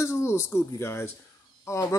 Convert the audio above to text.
This is a little scoop, you guys.